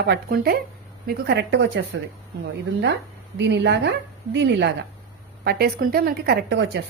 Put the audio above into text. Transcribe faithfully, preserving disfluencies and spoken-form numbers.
పట్టుకుంటే మీకు కరెక్ట్గా వచ్చేస్తుంది. ఇంగో ఇది ఉందా, దీని ఇలాగా దీని ఇలాగా పట్టేసుకుంటే మనకి కరెక్ట్గా వచ్చేస్తుంది.